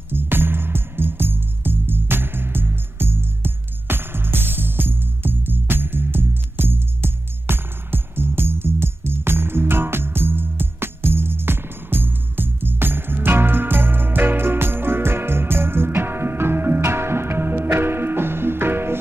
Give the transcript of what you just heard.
(no speech)